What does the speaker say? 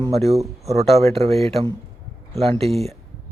మరియు రోటావేటర్ వేయటం లాంటి.